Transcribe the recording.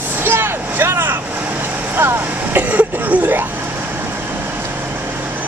Yes! Shut up!